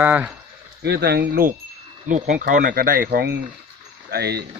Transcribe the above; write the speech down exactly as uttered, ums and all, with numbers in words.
คือทางลูกลูกของเขาน่ะก็ได้ของ ไอ้